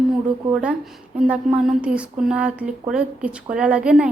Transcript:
మూడు కూడా ఇందాక మనం తీసుకున్న వాటికి కూడా ఎక్కించుకోవాలి. అలాగే.